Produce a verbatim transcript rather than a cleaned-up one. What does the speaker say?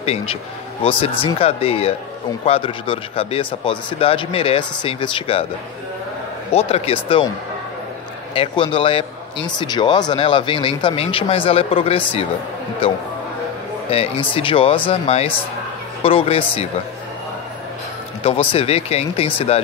Repente, você desencadeia um quadro de dor de cabeça após essa idade, merece ser investigada. Outra questão é quando ela é insidiosa, né? Ela vem lentamente, mas ela é progressiva. Então, é insidiosa, mas progressiva. Então você vê que a intensidade